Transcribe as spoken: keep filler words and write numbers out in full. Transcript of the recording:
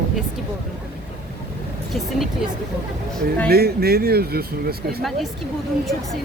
Eski Bodrum tabii ki. Kesinlikle eski Bodrum. E, ne, neyini özlüyorsunuz eski? Ben eski Bodrum'u çok seviyorum.